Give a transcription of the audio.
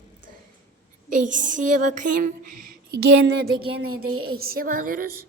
Eksiye bakayım. GND, GND'yi eksiye bağlıyoruz.